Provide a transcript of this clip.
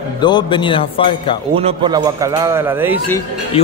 Dos venidas a Faisca, uno por la guacalada de la Daisy y